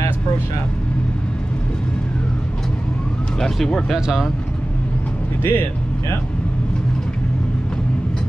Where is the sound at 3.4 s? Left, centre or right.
Centre.